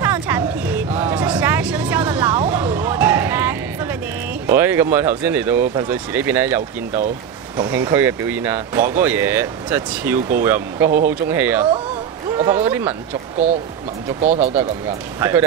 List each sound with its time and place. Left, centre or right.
0.0 s a sound: centre
1.1 s vehicle: centre
1.4 s vehicle: centre
2.1 s a sound: centre
4.5 s speech: centre
14.2 s speech: right
15.1 s speech: centre